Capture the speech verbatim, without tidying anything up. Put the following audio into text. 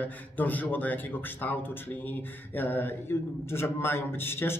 dążyło do jakiego kształtu, czyli że mają być ścieżki.